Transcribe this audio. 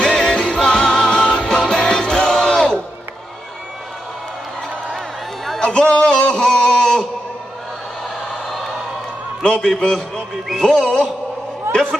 No people, वो.